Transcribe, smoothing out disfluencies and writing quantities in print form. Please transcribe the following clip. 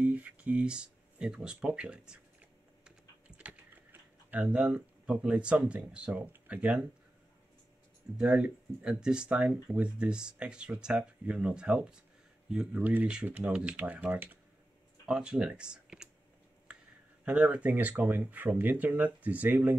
Keys, it was populate. And then populate something. So again, there at this time with this extra tab, you're not helped. You really should know this by heart. Archlinux. And everything is coming from the internet, disabling